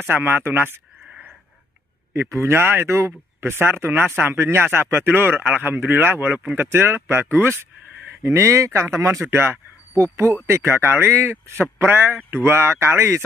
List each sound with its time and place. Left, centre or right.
0.0 s speech: right
2.1 s speech: right